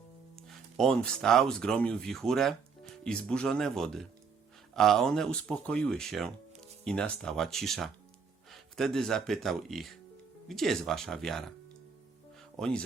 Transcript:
On wstał, zgromił wichurę i wzburzone wody, a one uspokoiły się i nastała cisza. Wtedy zapytał ich: gdzie jest wasza wiara? Oni